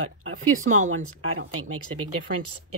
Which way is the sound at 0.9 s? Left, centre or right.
Right.